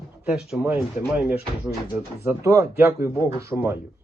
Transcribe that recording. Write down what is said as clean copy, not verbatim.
Те, що маємо, те маємо, я ж кажу, і за то дякую Богу, що маю.